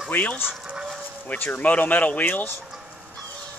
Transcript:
Wheels, which are Motometal wheels.